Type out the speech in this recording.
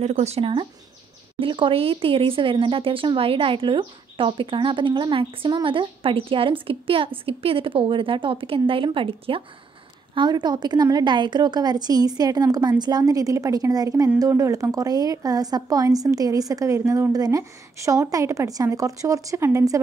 ഒരു ക്വസ്റ്റ്യൻ ആണ്. ഇതിൽ കുറേ തിയറീസ് വരുന്നുണ്ട്. അത്യാവശ്യം വൈഡ് ആയിട്ടുള്ളൊരു ടോപ്പിക്കാണ്. അപ്പോൾ നിങ്ങൾ മാക്സിമം അത് പഠിക്കുക, ആരും സ്കിപ്പ് ചെയ്തിട്ട് പോകരുത്. ആ ടോപ്പിക് എന്തായാലും പഠിക്കുക. ആ ഒരു ടോപ്പിക്ക് നമ്മൾ ഡയഗ്രം ഒക്കെ വരച്ച് ഈസി ആയിട്ട് നമുക്ക് മനസ്സിലാവുന്ന രീതിയിൽ പഠിക്കുന്നതായിരിക്കും എന്തുകൊണ്ടും എളുപ്പം. കുറേ സബ് പോയിൻറ്റ്സും തിയറീസൊക്കെ വരുന്നത് കൊണ്ട് തന്നെ ഷോർട്ടായിട്ട് പഠിച്ചാൽ മതി. കുറച്ച് കുറച്ച് കണ്ടൻസ്.